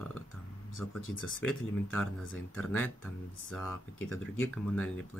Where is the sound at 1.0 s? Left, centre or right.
Left.